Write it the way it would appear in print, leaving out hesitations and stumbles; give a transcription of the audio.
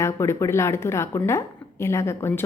పొడి పొడిలాడుతూ రాకుండా ఇలాగ కొంచెం.